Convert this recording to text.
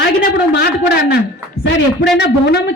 ఆగినప్పుడు మాట కూడా అన్నాను, సార్ ఎప్పుడైనా బోనమ్మ.